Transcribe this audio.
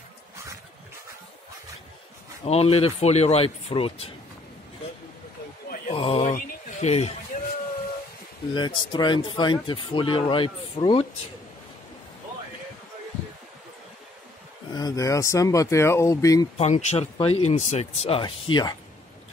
Only the fully ripe fruit. Okay, let's try and find the fully ripe fruit. There are some, but they are all being punctured by insects. Ah, here.